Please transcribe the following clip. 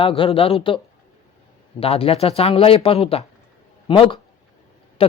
घरदार होतं. दादल्याचा चांगला येपार होता. मग?